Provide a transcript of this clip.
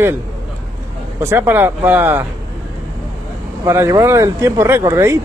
O sea, para llevar el tiempo récord de ahí.